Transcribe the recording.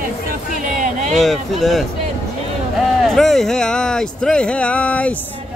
É só filé, né? É, filé. R$3, R$3.